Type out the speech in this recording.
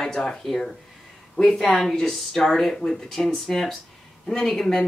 Off here. We found you just start it with the tin snips, and then you can bend